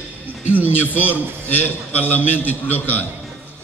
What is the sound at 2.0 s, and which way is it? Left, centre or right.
Speech, left.